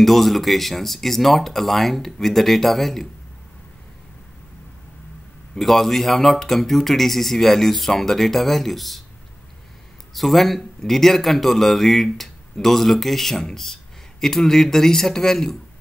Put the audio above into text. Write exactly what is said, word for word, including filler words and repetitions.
Those locations is not aligned with the data value, because we have not computed E C C values from the data values. So when D D R controller read those locations, it will read the reset value.